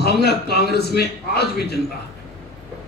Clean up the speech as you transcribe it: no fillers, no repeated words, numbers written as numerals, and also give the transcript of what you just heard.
भावना कांग्रेस में आज भी जिंदा है।